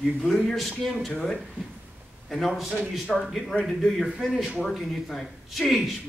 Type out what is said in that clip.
You glue your skin to it, and all of a sudden you start getting ready to do your finish work, and you think, geez,